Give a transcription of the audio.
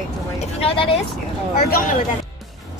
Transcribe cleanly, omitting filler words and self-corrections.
If you know what that is, or don't know what that is.